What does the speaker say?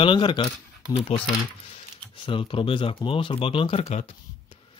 La încărcat. Nu pot să-l probez acum, o să-l bag la încărcat.